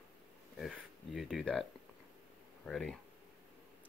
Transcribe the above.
If you do that. Ready?